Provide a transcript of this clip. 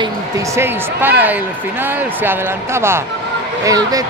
26 para el final, se adelantaba el Betis.